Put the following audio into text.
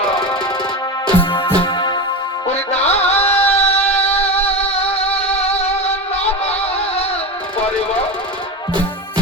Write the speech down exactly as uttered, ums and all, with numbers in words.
ওরে না, না, বারে বা।